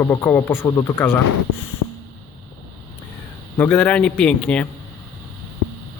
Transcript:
Bo koło poszło do tokarza. No generalnie pięknie.